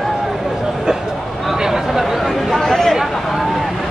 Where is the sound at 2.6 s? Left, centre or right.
Centre.